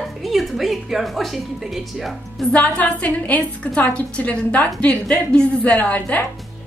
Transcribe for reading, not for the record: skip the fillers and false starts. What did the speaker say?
YouTube'a yüklüyorum. O şekilde geçiyor. Zaten senin en sıkı takipçilerinden biri de biziz herhalde.